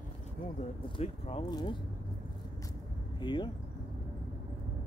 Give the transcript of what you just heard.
No, the big problem is here.